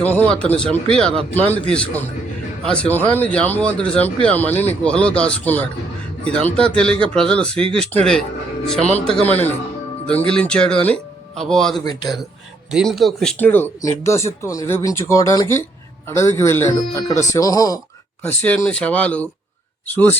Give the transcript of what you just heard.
సింహం అతన్ని చంపి ఆ రత్నాన్ని తీసుకుంది. ఆ సింహాన్ని జాంబవంతుడు చంపి ఆ మణిని గుహలో దాచుకున్నాడు. ఇదంతా తెలియక ప్రజలు శ్రీకృష్ణుడే శమంతకమణిని దొంగిలించాడు అని అపవాదు పెట్టారు. దీనితో కృష్ణుడు నిర్దోషిత్వం నిరూపించుకోవడానికి అడవికి వెళ్ళాడు. అక్కడ సింహం, పసేని శవాలు చూసి.